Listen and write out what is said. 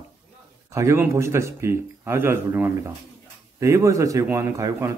가격은 보시다시피 아주 아주 훌륭합니다. 네이버에서 제공하는 가격과는